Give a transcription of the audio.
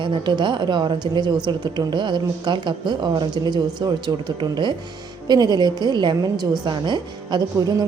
എന്നിട്ട് ഇതാ ഒരു ഓറഞ്ചിന്റെ ജ്യൂസ് എടുത്തിട്ടുണ്ട്. അതൊരു 3/4 കപ്പ് ഓറഞ്ചിന്റെ ജ്യൂസ് ഒഴിച്ചു കൊടുത്തിട്ടുണ്ട്. പിന്നെ ഇതിലേക്ക് ലെമൺ ജ്യൂസാണ്. അത് കുരുന്നും.